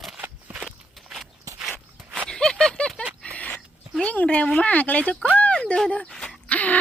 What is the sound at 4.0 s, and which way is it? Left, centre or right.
Speech, left.